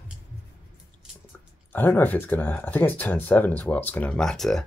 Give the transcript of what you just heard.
I don't know if it's going to... I think it's turn 7 is what's going to matter.